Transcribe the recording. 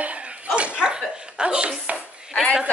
Oh, perfect. Oh, shit. It's okay.